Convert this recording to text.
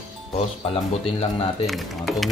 Tapos palambutin lang natin. Mga 2